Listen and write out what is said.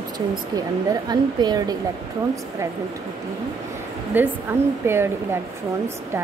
Substance के अंदर unpaired electrons present होती हैं। This unpaired electrons